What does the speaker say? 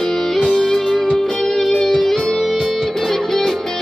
(no speech)